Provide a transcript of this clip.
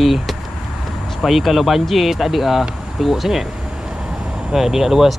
Supaya kalau banjir tak ada teruk sangat. Dia nak luas.